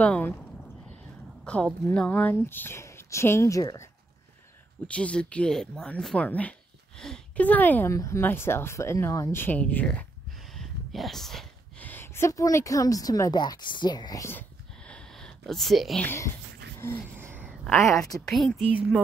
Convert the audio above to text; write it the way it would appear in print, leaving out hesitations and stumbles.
Phone called Nonchanger, which is a good one for me, because I am myself a non-changer. Yes. Except when it comes to my back stairs. Let's see. I have to paint these.